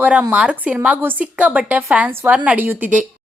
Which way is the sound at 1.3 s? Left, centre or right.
Right.